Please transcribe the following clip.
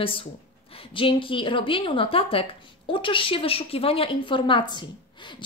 Umysłu. Dzięki robieniu notatek uczysz się wyszukiwania informacji.